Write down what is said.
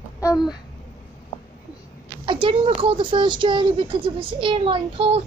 I didn't record the first journey because it was airline coach.